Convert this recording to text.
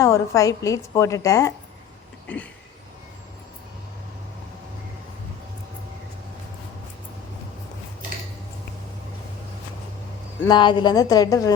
ஒரு 5 ப்ளீட்ஸ் போட்டுட்டேன். நான் இதுலேருந்து த்ரெட்டு.